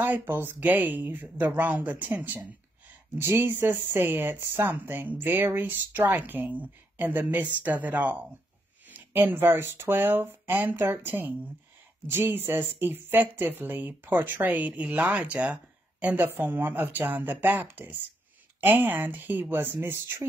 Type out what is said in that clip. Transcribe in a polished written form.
Disciples gave the wrong attention, Jesus said something very striking in the midst of it all. In verse 12 and 13, Jesus effectively portrayed Elijah in the form of John the Baptist, and he was mistreated.